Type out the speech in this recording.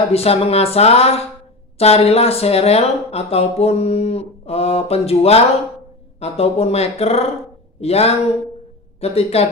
Bisa mengasah, carilah serel ataupun penjual ataupun maker yang ketika